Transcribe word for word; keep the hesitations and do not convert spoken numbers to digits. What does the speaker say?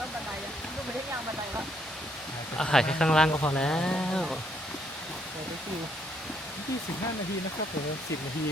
บันไดอะดูไม่ได้ยางบันไดแล้ว เอาถ่ายแค่ข้างล่างก็พอแล้ว ยี่สิบห้านาทีนะครับผมสิบนาที